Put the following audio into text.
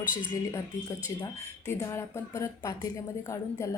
शिजलेली अर्धी कच्ची डाळ, ती डाळ आपण परत पातेल्यामध्ये काढून त्याला.